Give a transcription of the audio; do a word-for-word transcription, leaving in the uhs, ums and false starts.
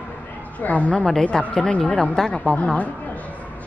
Bồng nó mà để tập cho nó những cái động tác Ngọc bồng nổi.